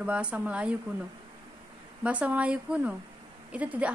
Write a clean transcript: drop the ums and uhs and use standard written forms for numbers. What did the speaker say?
Berbahasa Melayu kuno. Bahasa Melayu kuno itu tidak.